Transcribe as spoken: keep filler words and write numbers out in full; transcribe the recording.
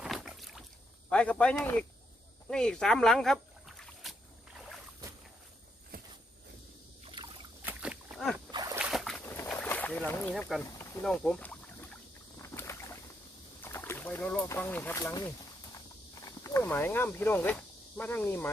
ไปครับไปยังอีก ยังอีกสามหลังครับ อ่ะ ในหลังนี้นับกันพี่น้องผม ไปเลาะๆฟังนี่ครับหลังนี่ โอ้ยหมายงามพี่น้องเลยมาทางนี้หมาย